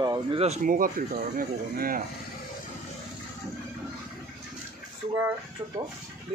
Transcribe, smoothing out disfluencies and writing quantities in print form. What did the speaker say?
珍しく儲かってるからね、ここね。 Sugar ちょっと。